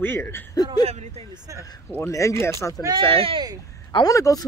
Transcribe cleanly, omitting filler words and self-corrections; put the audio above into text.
Weird. I don't have anything to say. Well, now you have something to say. I want to go to.